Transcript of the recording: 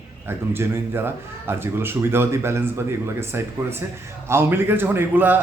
একদম জেনুইন যারা, আর যেগুলো সুবিধাবাদী ব্যালেন্সবাদী এগুলোকে সাইড করেছে। আওয়ামী লীগের যখন এগুলা